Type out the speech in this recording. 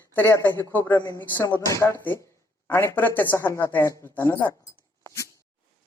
तरी आता हे खोबरं मी मिक्सरमधून काढते आणि परत त्याचा हलवा तयार करताना दाखवते.